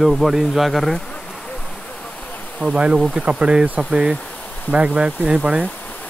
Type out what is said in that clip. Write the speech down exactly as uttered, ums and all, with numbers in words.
लोग बड़ी इंजॉय कर रहे हैं। और भाई लोगों के कपड़े सपड़े बैग वैग यहीं पड़े हैं।